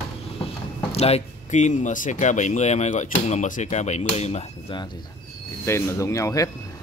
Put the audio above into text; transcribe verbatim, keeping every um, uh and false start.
Daikin em xê ca bảy mươi, em hay gọi chung là em xê ca bảy mươi, nhưng mà thực ra thì cái tên nó giống nhau hết.